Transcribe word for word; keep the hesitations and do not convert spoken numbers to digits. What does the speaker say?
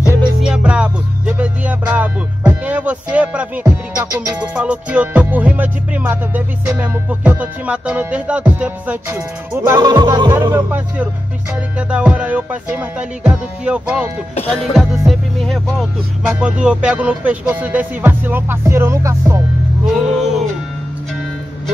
G Bzinho é brabo, G Bzinho é brabo. Mas quem é você pra vir aqui brincar comigo? Falou que eu tô com rima de primata, deve ser mesmo, porque eu tô te matando desde os tempos antigos. O bagulho tá sério, meu parceiro, freestyle que é da hora eu passei, mas tá ligado que eu volto. Tá ligado, sempre me revolto. Mas quando eu pego no pescoço desse vacilão, parceiro, eu nunca solto. Oh.